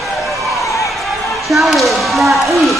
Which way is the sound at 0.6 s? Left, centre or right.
Left.